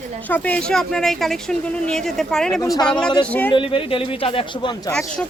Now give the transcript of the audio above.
শপে এসে আপনারা এই কালেকশনগুলো নিয়ে যেতে পারেন এবং বাংলাদেশে home delivery, delivery charge 150। 100।